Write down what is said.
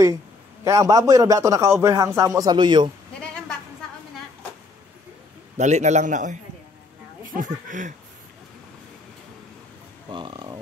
Kaya ang baboy ra ba ato naka-overhang sa amo sa luyo. Dali ang bakang sa na. Dali na lang na oy. Wow.